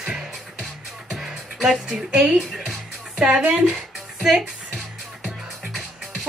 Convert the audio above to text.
Let's do 8, 7, 6,